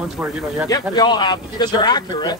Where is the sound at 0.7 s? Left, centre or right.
Centre.